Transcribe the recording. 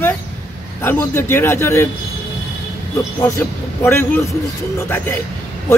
তার মধ্যে ১,৫০০-এর পরেগুলো শুধু শূন্য থাকে। ওই।